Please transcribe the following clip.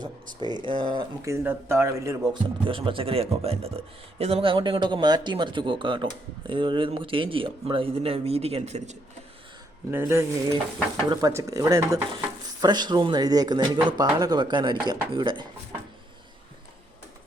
നമുക്ക് ഇതിന്റെ താഴെ വലിയൊരു ബോക്സ് ഉണ്ട്. അത്യാവശ്യം പച്ചക്കറിയൊക്കെ വെക്കാം അതിന്റെ അകത്ത്. ഇത് നമുക്ക് അങ്ങോട്ടും ഇങ്ങോട്ടൊക്കെ മാറ്റി മറിച്ച് നോക്കാം കേട്ടോ. ഇത് നമുക്ക് ചേഞ്ച് ചെയ്യാം നമ്മുടെ ഇതിന്റെ വീതിക്കനുസരിച്ച്. പിന്നെ ഇതിന്റെ ഇവിടെ എന്ത് ഫ്രഷ് റൂം എന്ന് എഴുതിയേക്കുന്നത്, എനിക്കൊന്ന് പാലൊക്കെ വെക്കാനായിരിക്കാം ഇവിടെ.